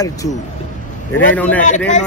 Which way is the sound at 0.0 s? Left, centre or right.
Centre.